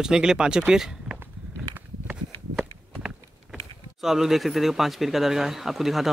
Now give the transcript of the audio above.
पहुँचने के लिए पांचों पीर। तो आप लोग देख सकते हैं, देखो पांच पीर का दरगाह है, आपको दिखाता हूँ।